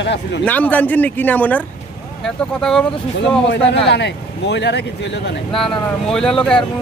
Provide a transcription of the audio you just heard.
নাম জানছেন নি, কি নাম ওনার? এত কথা কওয়ার মতো সুস্থ অবস্থা নাই। মহিলারা কিছু হইলেও জানে। না না না, মহিলার লোক।